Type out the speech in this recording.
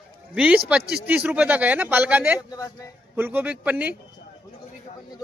20, 25, 30 रुपये तक है ना पालकांदे? अपने पास में. फुलगोबी पन्नी? फूलगोभी की पन्नी.